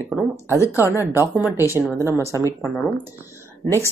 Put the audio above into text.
இருக்கணும். அதுக்கான டாக்குமெண்டேஷன் வந்து நம்ம சப்மிட் பண்ணணும். நெக்ஸ்ட்.